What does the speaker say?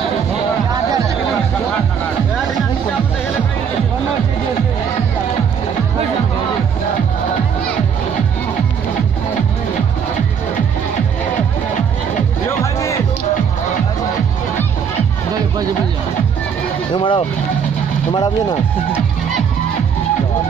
एम्हर आउ, एम्हर आबियौ ने।